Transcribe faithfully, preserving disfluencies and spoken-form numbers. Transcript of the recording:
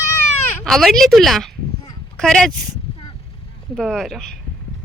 आवडली तुला खरंच? बरं.